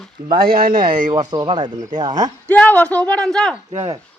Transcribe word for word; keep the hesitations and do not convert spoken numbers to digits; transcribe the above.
ভাই আইনে এই হোয়াটসঅ্যাপ পাঠাই দিন টিয়া। হ্যাঁ। টিয়া হোয়াটসঅ্যাপ পাঠান যা। টিয়া।